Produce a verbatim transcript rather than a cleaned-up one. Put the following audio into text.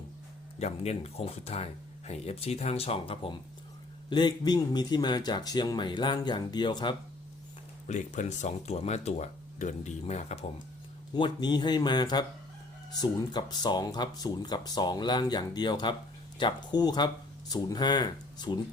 ย้ำเน้นโค้งสุดท้ายให้ FC ทางช่องครับผม เลขวิ่งมีที่มาจากเชียงใหม่ล่างอย่างเดียวครับ เลขเพิ่นสองตัวมาตัวเดินดีมากครับผม งวดนี้ให้มาครับ ศูนย์ กับ สอง ครับ ศูนย์ กับ สอง ล่างอย่างเดียวครับ จับคู่ครับ ศูนย์ ห้า ศูนย์